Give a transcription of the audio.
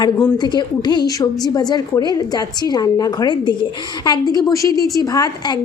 আর ঘুম থেকে উঠেই সবজি বাজার করে যাচ্ছি রান্নাঘরের দিকে। একদিকে বসিয়ে দিয়েছি ভাত, এক।